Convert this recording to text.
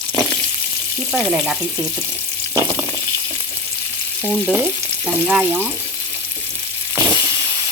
இப்போ இதில் எல்லாத்தையும் சேர்த்துக்குவோம். பூண்டு, வெங்காயம்.